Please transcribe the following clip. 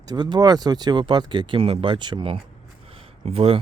Відбуваються оці випадки, які ми бачимо в